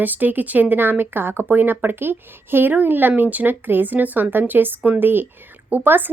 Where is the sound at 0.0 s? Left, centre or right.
Right.